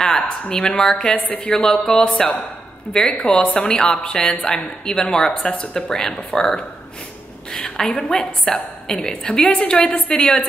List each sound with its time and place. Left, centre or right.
0.1 s a sound: centre
0.8 s a woman's voice: centre
1.1 s a woman's voice: left
8.1 s a woman's voice: centre